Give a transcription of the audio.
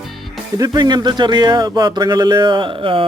ഇതിപ്പോൾ ഇങ്ങനത്തെ ചെറിയ പാത്രങ്ങളിൽ.